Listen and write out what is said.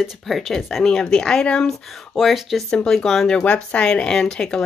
To purchase any of the items, or just simply go on their website and take a look.